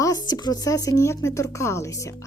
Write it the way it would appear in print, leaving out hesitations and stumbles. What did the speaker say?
Вас ці процеси ніяк не торкалися.